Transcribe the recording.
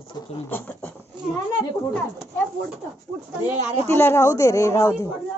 नाही, फुटणार. हे फुटतं, फुटतं. तिला राहू दे रे, राहू दे.